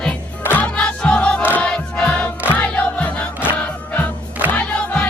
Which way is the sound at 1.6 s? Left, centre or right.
Centre.